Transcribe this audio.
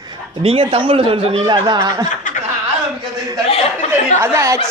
நீங்க தமிழ்ல சொல்ல சொன்னீங்களா? அதான். அதான்.